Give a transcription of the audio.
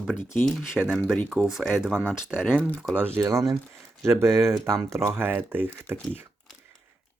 Briki, 7 brików 2 na 4 w kolorze zielonym, żeby tam trochę tych takich.